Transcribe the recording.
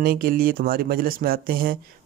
के लिए तुम्हारी मजलिस में आते हैं।